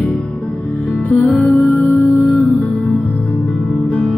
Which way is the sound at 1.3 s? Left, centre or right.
Left.